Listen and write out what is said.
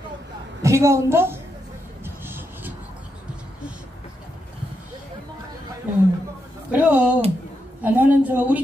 비가 온다? 응. 그래요. 아, 나는 저 우리.